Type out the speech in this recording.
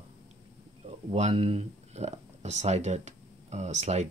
one-sided slide.